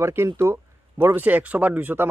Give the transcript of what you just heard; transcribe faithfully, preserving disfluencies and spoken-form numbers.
কিন্তু বৰ বেছি একশ বা দুইশটা।